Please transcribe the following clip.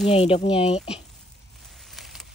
ใหญ่ดอกใหญ่